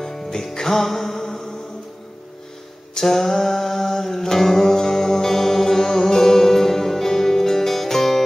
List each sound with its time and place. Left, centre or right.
0.0 s music: centre
3.0 s music: centre